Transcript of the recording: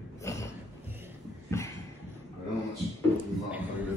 I don't motherfucker.